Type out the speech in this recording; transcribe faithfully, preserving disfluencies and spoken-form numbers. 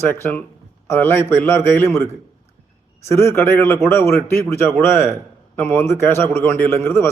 Transaction அதெல்லாம் இப்போ எல்லார் கையிலையும் இருக்குது. சிறு கடைகளில் கூட ஒரு டீ குடித்தா கூட நம்ம வந்து கேஷாக கொடுக்க வேண்டியதில்லைங்கிறது.